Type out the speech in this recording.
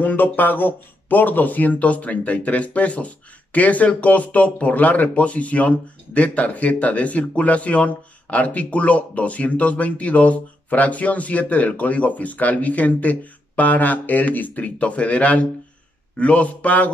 Segundo pago por 233 pesos, que es el costo por la reposición de tarjeta de circulación, artículo 222, fracción 7 del Código Fiscal vigente para el Distrito Federal. Los pagos.